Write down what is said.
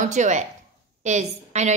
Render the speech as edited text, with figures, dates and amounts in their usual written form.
Do it. Is, I know.